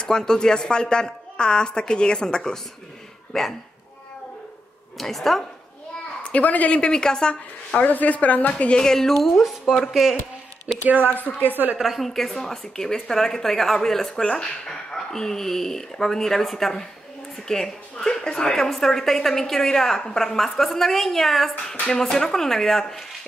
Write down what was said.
Cuántos días faltan hasta que llegue Santa Claus. Vean. Ahí está. Y bueno, ya limpié mi casa. Ahora estoy esperando a que llegue Luz porque le quiero dar su queso. Le traje un queso, así que voy a esperar a que traiga a Aubrey de la escuela y va a venir a visitarme. Así que sí, eso es lo que vamos a hacer ahorita. Y también quiero ir a comprar más cosas navideñas. Me emociono con la Navidad.